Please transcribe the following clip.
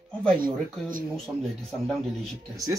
On va ignorer que nous sommes les descendants de l'Égypte. C'est